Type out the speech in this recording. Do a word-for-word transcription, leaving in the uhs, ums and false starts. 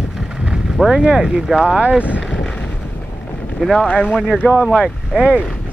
Bring it, you guys. You know, and when you're going like, hey,